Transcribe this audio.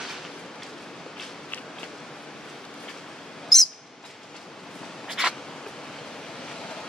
(no speech)